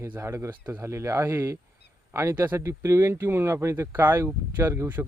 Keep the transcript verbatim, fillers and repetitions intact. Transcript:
हे झाडग्रस्त झालेले आहे आणि त्यासाठी प्रिव्हेंटिव्ह म्हणून आपण इथं काय उपचार घेऊ शकतो.